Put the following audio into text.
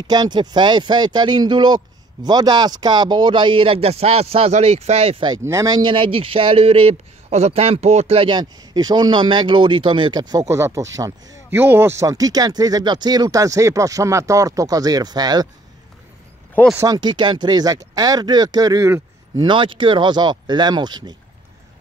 Kentré, fejfejt elindulok, vadászkába odaérek, de 100% fejfejt. Ne menjen egyik se előrébb, az a tempó ott legyen, és onnan meglódítom őket fokozatosan. Jó hosszan kikentrézek, de a cél után szép lassan már tartok azért fel. Hosszan kikentrézek, erdő körül, nagy kör haza, lemosni.